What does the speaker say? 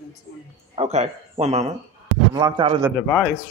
Okay, one moment. I'm locked out of the device.